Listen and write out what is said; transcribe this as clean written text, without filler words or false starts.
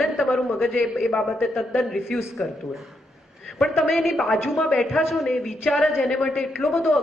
તમારું મગજ એ બાબતે તદ્દન રિફ્યુઝ કરતું હોય, પણ તમે એની બાજુમાં બેઠા છો ને, એ વિચાર જ એને માટે એટલો બધો.